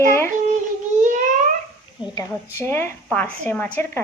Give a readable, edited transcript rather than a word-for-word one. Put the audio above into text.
এটা হচ্ছে পার্শে মাছের।